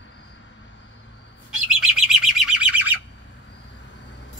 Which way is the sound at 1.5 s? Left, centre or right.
Centre.